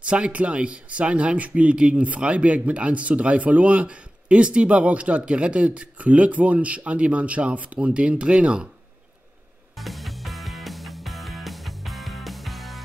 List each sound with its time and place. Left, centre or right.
0.0 s speech: right
7.8 s speech: right
9.8 s music: centre